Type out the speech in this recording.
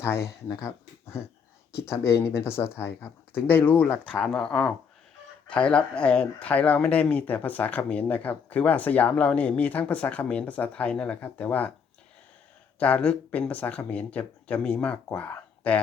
ไทยนะครับ คิดทำเองนี่เป็นภาษาไทยครับ ถึงได้รู้หลักฐานว่าอ้าว ไทยเราไม่ได้มีแต่ภาษาเขมรนะครับ คือว่าสยามเรานี่มีทั้งภาษาเขมรภาษาไทยนั่นแหละครับ แต่ว่า จารึกเป็นภาษาเขมรจะมีมากกว่า แต่